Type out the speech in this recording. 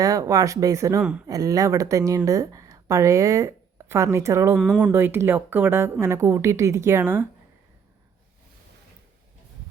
Wash ബേസിനും എല്ലാം ഇവിടെ തന്നെയുണ്ട്. പഴയ ഫർണിച്ചറുകളൊന്നും കൊണ്ടുപോയിട്ടില്ല, ഒക്കെ ഇവിടെ ഇങ്ങനെ കൂട്ടിയിട്ടിരിക്കുകയാണ്.